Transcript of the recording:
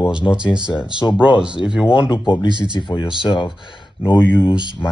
Was nothing sent. So, bros, if you want to do publicity for yourself, no use my.